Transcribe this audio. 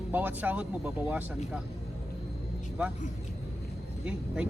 Bawat sahod mo, babawasan ka. Diba? Sige, thank